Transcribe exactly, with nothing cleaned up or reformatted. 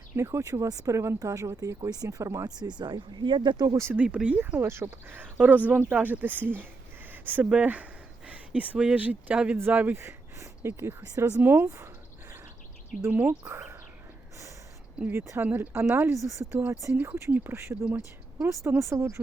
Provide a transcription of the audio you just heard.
Не хочу вас перевантажувати якоюсь інформацією зайвою. Я для того сюди й приїхала, щоб розвантажити свій себе і своє життя від зайвих якихось розмов, думок, від анал- аналізу ситуації. Не хочу ні про що думати. Просто насолоджуюсь.